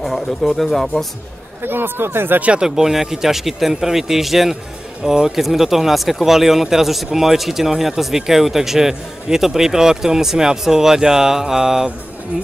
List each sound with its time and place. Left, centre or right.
0.0 s speech: centre
1.6 s speech: right
2.6 s speech: centre